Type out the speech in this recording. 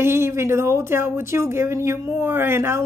Leaving the hotel with you, giving you more, and I.